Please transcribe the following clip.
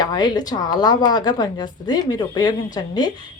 Oil చాలా బాగా పనిచేస్తుంది, మీరు ఉపయోగించండి.